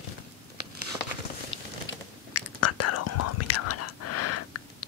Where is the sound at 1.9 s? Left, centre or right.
Left.